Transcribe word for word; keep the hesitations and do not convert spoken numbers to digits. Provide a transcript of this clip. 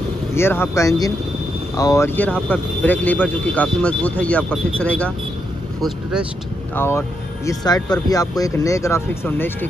ये रहा आपका इंजन और ये रहा आपका ब्रेक लीवर जो कि काफ़ी मजबूत है, ये आपका फिक्स रहेगा, फुटरेस्ट। और इस साइड पर भी आपको एक नए ग्राफिक्स और नए स्टिकर।